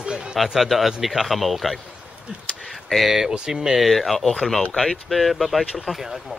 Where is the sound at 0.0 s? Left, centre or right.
Centre.